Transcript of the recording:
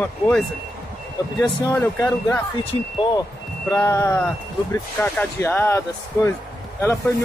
Coisa. Eu pedi assim, olha, eu quero grafite em pó para lubrificar cadeado, essas coisas. Ela foi me